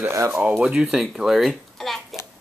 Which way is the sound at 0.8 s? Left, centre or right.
Centre.